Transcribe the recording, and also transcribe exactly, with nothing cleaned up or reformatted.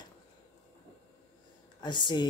I see.